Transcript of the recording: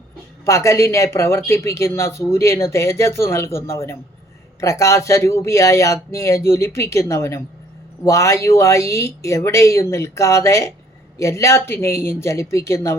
പകലിനെ പ്രവർത്തിപ്പിക്കുന്ന സൂര്യന് തേജസ് നൽകുന്നവനും പ്രകാശരൂപിയായ അഗ്നിയെ ജ്വലിപ്പിക്കുന്നവനും വായുവായി എവിടെയും നിൽക്കാതെ എല്ലാറ്റിനെയും ചലിപ്പിക്കുന്നവനും.